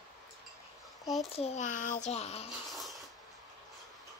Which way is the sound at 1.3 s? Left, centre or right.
Left.